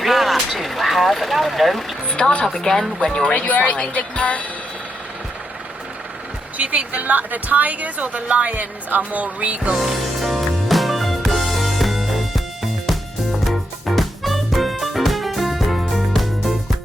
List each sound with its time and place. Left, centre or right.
0.0 s vehicle: centre
2.1 s speech: left
3.3 s speech: left
6.6 s speech: right
9.7 s music: centre
13.4 s music: centre